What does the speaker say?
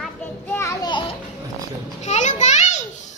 देखते आले। Hello guys.